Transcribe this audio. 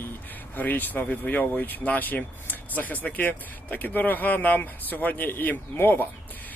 Героїчно відвоюють наші захисники, так і дорога нам сьогодні і мова.